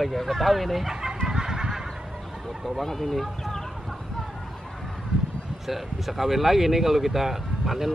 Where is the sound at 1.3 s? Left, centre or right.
Right.